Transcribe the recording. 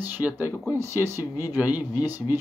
Até que eu conheci esse vídeo aí, vi esse vídeo.